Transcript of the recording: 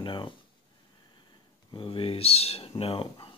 No. Movies, no.